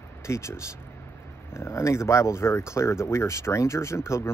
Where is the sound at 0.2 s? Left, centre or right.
Left.